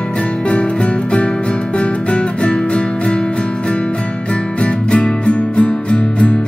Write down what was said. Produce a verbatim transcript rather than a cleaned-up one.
(no speech)